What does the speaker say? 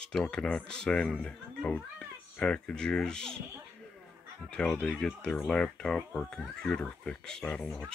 Still cannot send out packages until they get their laptop or computer fixed. I don't know what's